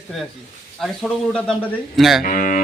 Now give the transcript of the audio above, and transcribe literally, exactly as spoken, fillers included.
আর কি। আগে ছোট গরুটার দামটা দেই। হ্যাঁ।